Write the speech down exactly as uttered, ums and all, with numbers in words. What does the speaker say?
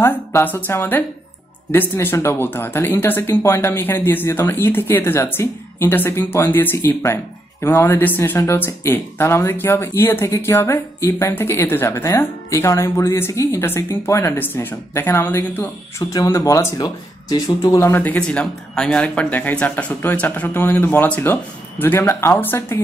হয়, প্লাস হচ্ছে আমাদের ডেস্টিনেশনটাও বলতে হয়। তাহলে ইন্টারসেক্টিং পয়েন্ট আমি এখানে দিয়েছি, যেহেতু আমরা ই থেকে এতে যাচ্ছি, ইন্টারসেক্টিং পয়েন্ট দিয়েছি ই প্রাইম এবং আমাদের ডেস্টিনেশনটা হচ্ছে এ। তাহলে আমাদের কি হবে, ই এ থেকে কি হবে, ই প্রাইম থেকে এতে যাবে, তাই না? এই কারণে আমি বলে দিয়েছি কি ইন্টারসেক্টিং পয়েন্ট আর ডেস্টিনেশন। দেখেন আমাদের কিন্তু সূত্রের মধ্যে বলা ছিল, যে সূত্রগুলো আমরা দেখেছিলাম, আমি আরেকবার দেখাই চারটা সূত্র, এই চারটা সূত্রের মধ্যে কিন্তু বলা ছিল যদি আমরা আউটসাইড থেকে